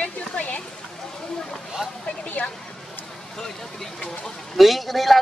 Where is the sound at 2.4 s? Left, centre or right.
Left.